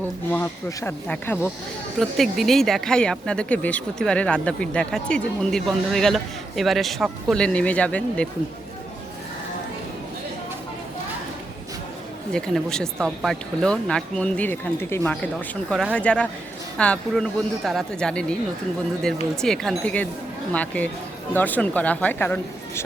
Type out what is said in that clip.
মহাপ্রসাদ দেখাবো, প্রত্যেক দিনেই দেখাই আপনাদেরকে। বৃহস্পতিবারের আদ্যাপীঠ দেখাচ্ছি। যে মন্দির বন্ধ হয়ে গেল, এবারে সকলে নেমে যাবেন। দেখুন যেখানে বসে স্তব পাঠ হলো, নাট মন্দির, এখান থেকেই মাকে দর্শন করা হয়। যারা পুরনো বন্ধু তারা তো জানেনই, নতুন বন্ধুদের বলছি, এখান থেকে মাকে দর্শন করা হয়, কারণ।